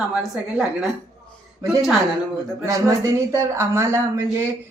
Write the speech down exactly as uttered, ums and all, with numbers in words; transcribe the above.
आम्हाला सगळे लागणार. म्हणजे खूप छान अनुभव होता. नर्मदेनी तर आम्हाला म्हणजे.